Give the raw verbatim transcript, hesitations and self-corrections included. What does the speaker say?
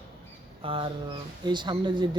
আর এই সামনে যে।